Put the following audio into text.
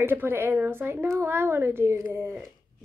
To put it in, and I was like, no, I want to do this.